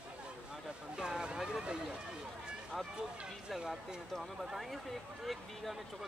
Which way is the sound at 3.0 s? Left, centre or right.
Centre.